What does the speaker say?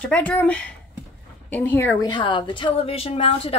Bedroom. In here we have the television mounted.